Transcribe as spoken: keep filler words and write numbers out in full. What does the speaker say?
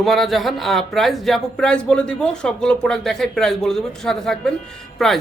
রুমানা জাহান, price যে আপু price বলে দিব, সবগুলো প্রোডাক্ট দেখাই, প্রাইস বলে দিব, একটু সাথে থাকবেন। প্রাইস।